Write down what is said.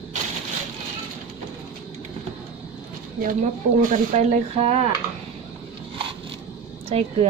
เดี๋ยวมาปรุงกันไปเลยค่ะ ใส่เกลือ